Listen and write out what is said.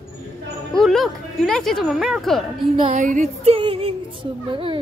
Oh, look! United States of America! United States of America.